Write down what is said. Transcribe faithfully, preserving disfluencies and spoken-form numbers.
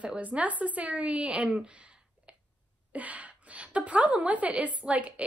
It was necessary. And the problem with it is, like,